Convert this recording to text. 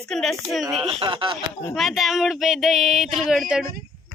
వస్తుంది. మా తమ్ముడు పెద్ద ఈతలు కొడతాడు.